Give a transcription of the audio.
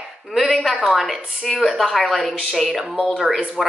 Moving back on to the highlighting shade, Moulder is what